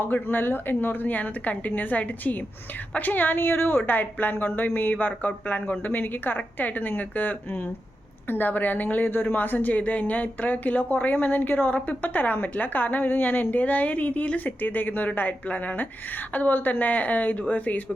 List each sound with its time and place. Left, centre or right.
0.0 s speech: left